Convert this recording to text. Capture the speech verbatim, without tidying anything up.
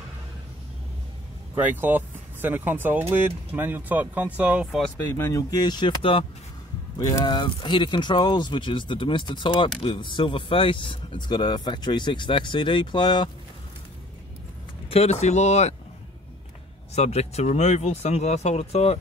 Grey cloth center console lid, manual type console, five speed manual gear shifter. We have heater controls, which is the Demister type with silver face. It's got a factory six stack C D player, courtesy light, subject to removal, sunglass holder type.